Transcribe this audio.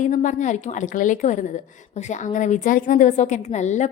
എന്നും പറഞ്ഞായിരിക്കും അടുക്കളയിലേക്ക് വരുന്നത്. പക്ഷേ അങ്ങനെ വിചാരിക്കുന്ന ദിവസമൊക്കെ എനിക്ക് നല്ല